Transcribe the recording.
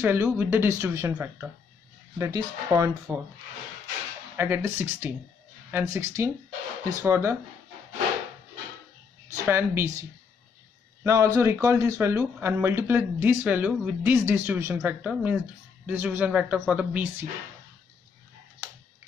Value with the distribution factor, that is 0.4. I get the 16, and 16 is for the span BC. Now also recall this value and multiply this value with this distribution factor, means distribution factor for the BC.